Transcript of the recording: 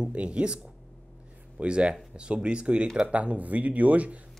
Em risco? Pois é, é sobre isso que eu irei tratar no vídeo de hoje.